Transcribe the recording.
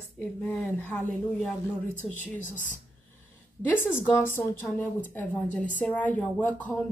Amen. Hallelujah. Glory to Jesus. This is God's Son channel with Evangelist Sarah. You are welcome.